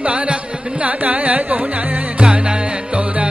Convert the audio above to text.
बरनत गुण गण।